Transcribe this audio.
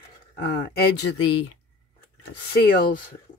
edge of the seals.